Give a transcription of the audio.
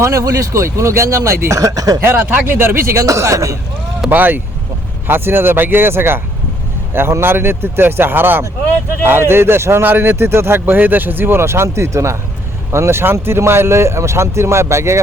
ওখানে পুলিশ কই, কোনো গ্যাঞ্জাম নাই দি, হেরা থাকলে ধর বেশি গ্যাঞ্জাম পাই আমি। ভাই, হাসিনা যে ভাগিয়ে গেছে গা, এখন নারী নেতৃত্ব হচ্ছে হারাম। আর যেই দেশে নারী নেতৃত্ব থাকবে সেই দেশে জীবন শান্তি তো না। মানে শান্তির মায় লই, শান্তির মায় ভাগিয়ে।